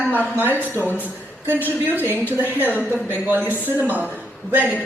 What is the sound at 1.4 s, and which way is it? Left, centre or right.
Speech, right.